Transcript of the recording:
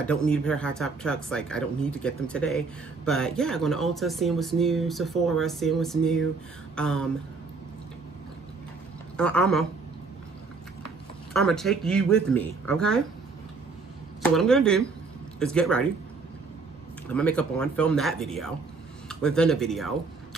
I don't need a pair of high top Chucks. Like, I don't need to get them today. But yeah, going to Ulta, seeing what's new, Sephora, seeing what's new. I'm gonna take you with me, okay? So what I'm gonna do is get ready, put my makeup on, film that video within a video.